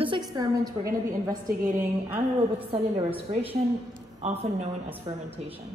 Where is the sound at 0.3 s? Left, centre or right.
Centre.